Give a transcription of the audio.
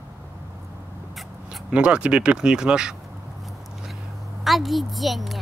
Ну как тебе пикник наш? Объедение.